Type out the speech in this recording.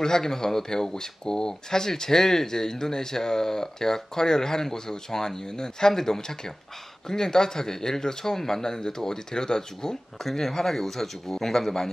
사귀면서 언어 배우고 싶고, 사실 제일 이제 인도네시아 제가 커리어를 하는 곳으로 정한 이유는 사람들이 너무 착해요. 굉장히 따뜻하게, 예를 들어 처음 만났는데도 어디 데려다주고 굉장히 환하게 웃어주고 농담도 많이.